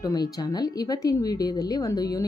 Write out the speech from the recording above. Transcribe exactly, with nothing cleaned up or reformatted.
To my channel. ಇವತ್ತಿನ ವಿಡಿಯೋದಲ್ಲಿ ಒಂದು ಯೂನಿಕ್.